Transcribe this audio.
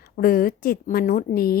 หรือจิตมนุษย์นี้